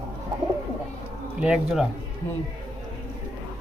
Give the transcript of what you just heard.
তাহলে এক জোড়া। হুম।